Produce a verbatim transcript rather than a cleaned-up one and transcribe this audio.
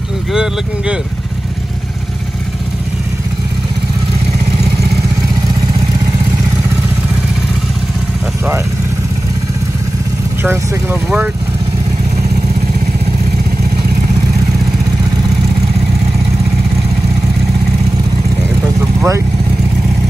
Looking good, looking good. That's right. Turn signals work. Here comes the brake.